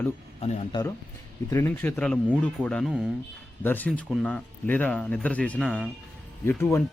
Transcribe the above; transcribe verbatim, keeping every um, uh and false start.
అని అంటారు. ఈ త్రిలింగ క్షేత్రాలు మూడు కూడాను దర్శించుకున్న లేదా నిద్ర చేసిన ఎటువంటి.